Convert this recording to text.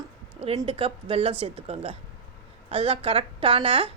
2 cup வெல்லம் சேர்த்துக்கோங்க. அதுதான் கரெக்டான.